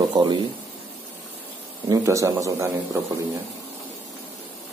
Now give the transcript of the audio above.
Brokoli. Ini udah saya masukkan ini brokolinya.